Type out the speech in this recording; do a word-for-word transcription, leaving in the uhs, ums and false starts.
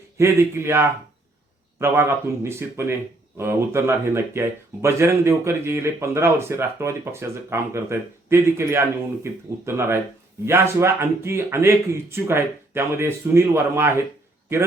हे देखील या प्रभागातून निश्चितपणे अ, उतरणार हे नक्की आहे. बजरंग देवकर जे गेले पंधरा वर्षे राष्ट्रवादी पक्षाचं काम करत आहेत, ते देखील या निवडणुकीत उतरणार आहेत. याशिवाय आणखी अनेक इच्छुक आहेत. त्यामध्ये सुनील वर्मा आहेत, किरण.